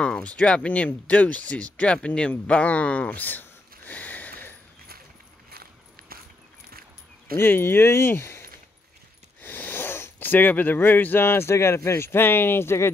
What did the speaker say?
Dropping them deuces, dropping them bombs. Yeah, yeah. Still got to put the roofs on, still got to finish painting, still got to